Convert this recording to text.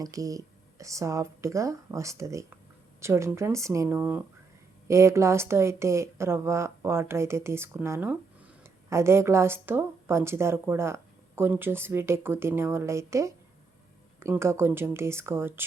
మనకి సాఫ్ట్గా వస్తుంది. చూడండి ఫ్రెండ్స్, నేను ఏ గ్లాస్తో అయితే రవ్వ వాటర్ అయితే తీసుకున్నానో అదే గ్లాస్తో పంచదార కూడా కొంచెం స్వీట్ ఎక్కువ తినే వాళ్ళు అయితే ఇంకా కొంచెం తీసుకోవచ్చు.